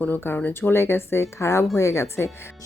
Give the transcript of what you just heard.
কোনো কারণে চলে গেছে, খারাপ হয়ে গেছে।